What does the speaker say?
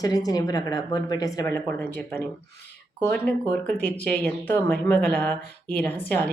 సంచరించనివ్వరు అక్కడ. బోర్డు పెట్టేసి వెళ్ళకూడదని చెప్పని. కోరిన కోరికలు తీర్చే ఎంతో మహిమ గల ఈ రహస్య ఆలయం.